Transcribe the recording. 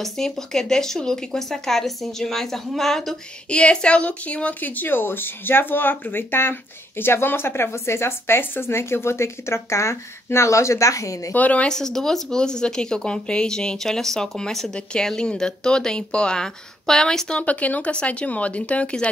Assim, porque deixa o look com essa cara assim de mais arrumado. E esse é o lookinho aqui de hoje. Já vou aproveitar e já vou mostrar pra vocês as peças, né, que eu vou ter que trocar na loja da Renner. Foram essas duas blusas aqui que eu comprei, gente. Olha só como essa daqui é linda, toda em poá. Poá é uma estampa que nunca sai de moda, então eu quis